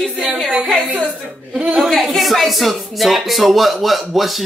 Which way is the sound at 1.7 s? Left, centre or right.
Centre.